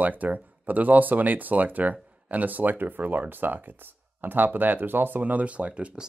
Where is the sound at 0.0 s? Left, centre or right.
Right.